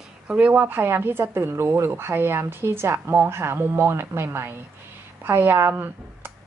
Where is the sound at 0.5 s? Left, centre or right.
Right.